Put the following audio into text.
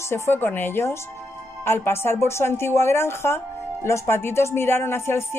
Se fue con ellos. Al pasar por su antigua granja, los patitos miraron hacia el cielo.